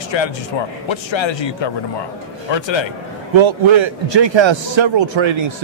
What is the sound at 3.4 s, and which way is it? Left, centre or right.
A man's voice, right.